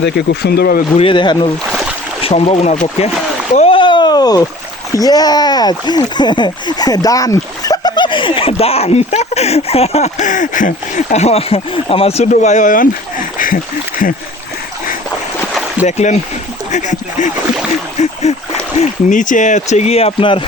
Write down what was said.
আপনাদেরকে খুব সুন্দরভাবে ঘুরিয়ে দেখানোর সম্ভব ওনার পক্ষে। ও ইয়েস, ডান ডান। আমার ছোট ভাই অয়ন, দেখলেন নিচে হচ্ছে গিয়ে আপনার।